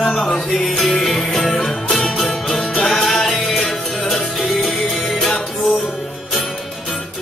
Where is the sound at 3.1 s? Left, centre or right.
Centre.